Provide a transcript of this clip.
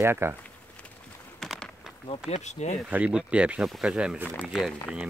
Jaka? No pieprz, nie? Halibut pieprz, no pokażemy, żeby widzieli, że nie.